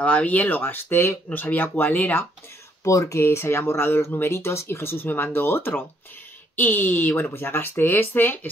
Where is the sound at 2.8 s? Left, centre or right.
Left.